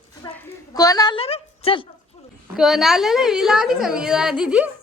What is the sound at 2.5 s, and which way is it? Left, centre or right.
A woman's voice, centre.